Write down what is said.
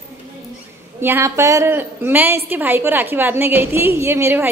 यहाँ पर मैं इसके भाई को राखी बांधने गई थी, ये मेरे भाई।